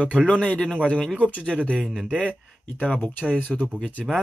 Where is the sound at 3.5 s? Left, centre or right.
Centre.